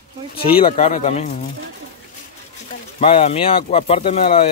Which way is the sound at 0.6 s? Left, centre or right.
Left.